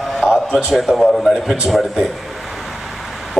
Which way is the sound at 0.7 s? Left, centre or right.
Centre.